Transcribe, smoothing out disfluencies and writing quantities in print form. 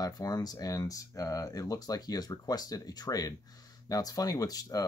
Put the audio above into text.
Platforms, and it looks like he has requested a trade. Now, it's funny with